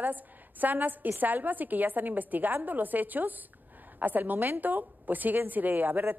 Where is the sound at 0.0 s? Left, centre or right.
Right.